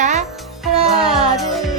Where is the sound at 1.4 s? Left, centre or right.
Centre.